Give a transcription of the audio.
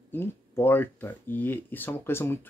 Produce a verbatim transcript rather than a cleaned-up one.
importa. E isso é uma coisa muito